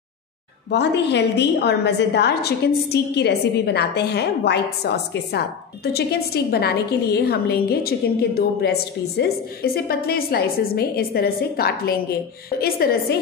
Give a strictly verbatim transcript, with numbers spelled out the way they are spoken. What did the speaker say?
बहुत ही हेल्दी और मज़ेदार चिकन स्टीक की रेसिपी बनाते हैं वाइट सॉस के साथ। तो चिकन स्टीक बनाने के लिए हम लेंगे चिकन के दो ब्रेस्ट पीसेस, इसे पतले स्लाइसेस में इस तरह से काट लेंगे। तो इस तरह से।